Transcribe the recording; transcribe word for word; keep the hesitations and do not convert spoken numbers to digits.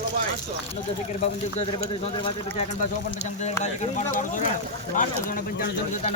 નવ દસ અગિયાર બાવન ચૌદ તેર બત્રીસ ચોત્રીસ પાંત્રીસ પચાસ એકાવન બાવન ચોપન પંચાવન દસ બાર એકાવન બાણું ત્રાણું ચોરાણું આઠસો ચોરાણું પંચાણું છન્નું સત્તાણું.